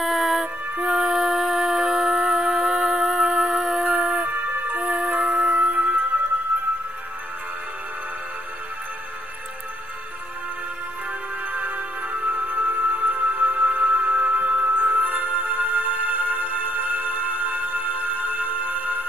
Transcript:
World.